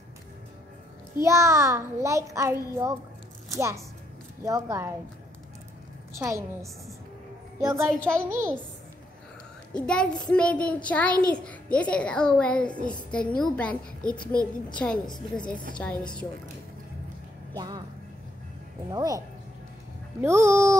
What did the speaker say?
Yeah, like our yogurt. Yes, yogurt. Chinese. Yogurt Chinese. That's made in Chinese. This is oh well, it's the new brand. It's made in Chinese because it's Chinese yogurt. Yeah, you know it. Blue.